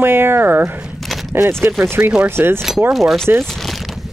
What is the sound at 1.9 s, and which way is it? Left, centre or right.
Speech, right.